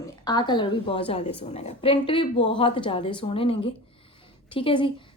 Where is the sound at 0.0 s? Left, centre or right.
Centre.